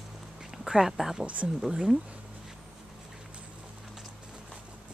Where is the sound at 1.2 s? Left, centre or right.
Right.